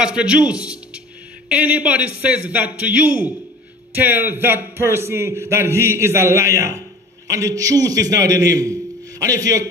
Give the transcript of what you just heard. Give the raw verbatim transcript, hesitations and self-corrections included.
Has produced. Anybody says that to you, tell that person that he is a liar and the truth is not in him. And if you